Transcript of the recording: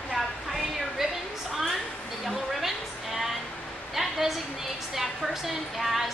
Have Pioneer ribbons on, the yellow ribbons, and that designates that person as